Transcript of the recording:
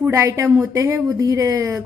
Food item होते हैं वो धीरे।